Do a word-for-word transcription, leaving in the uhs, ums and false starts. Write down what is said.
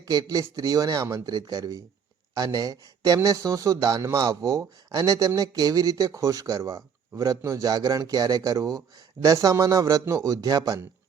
કેટલી સ્ત્રીઓને આમંત્રિત કરવી અને તેમને શું શું દાનમાં આપવું અને તેમને કેવી રીતે ખુશ કરવા, વ્રતનું જાગરણ ક્યારે કરવું, દશામાના વ્રતનું ઉદ્યાપન.